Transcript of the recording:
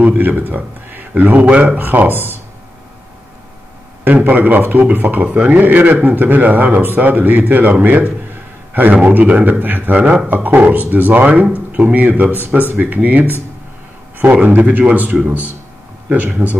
اجابتها، اللي هو خاص. In paragraph 2 بالفقرة الثانية، يا ريت ننتبه لها هنا أستاذ، اللي هي tailor made، هيها موجودة عندك تحت هنا، a course designed to meet the specific needs for individual students. ليش إحنا؟